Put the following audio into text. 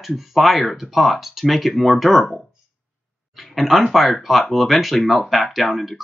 To fire the pot to make it more durable. An unfired pot will eventually melt back down into